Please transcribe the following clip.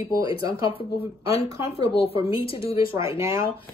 It's uncomfortable for me to do this right now.